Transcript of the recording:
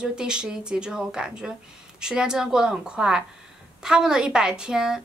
就第11集之后，感觉时间真的过得很快。他们的100天。